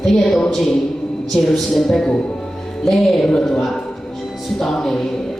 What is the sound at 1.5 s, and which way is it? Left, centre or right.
Speech, centre.